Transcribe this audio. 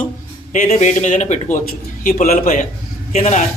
లేదా వేటి మీదైనా పెట్టుకోవచ్చు. ఈ పుల్లల పొయ్య కిందన.